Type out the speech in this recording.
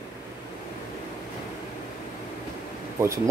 For some